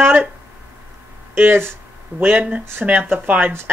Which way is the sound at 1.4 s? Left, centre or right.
Right.